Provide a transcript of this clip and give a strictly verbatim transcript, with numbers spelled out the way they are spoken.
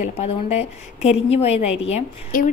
ചിലപ്പോൾ അതുകൊണ്ട് കരിഞ്ഞു പോയതായിരിക്കാം. ഇവിടെ.